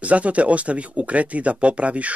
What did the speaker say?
Zato te ostavih u Kreti da popraviš.